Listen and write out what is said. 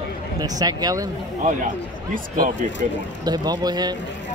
The Zac Gallen. Oh yeah, he's gonna be a good one. The bobblehead.